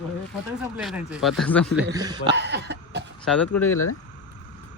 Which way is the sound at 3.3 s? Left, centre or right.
Centre.